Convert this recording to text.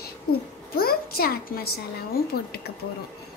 உப்பு சாட் மசாலாவும் போட்டுக்க போகிறோம்.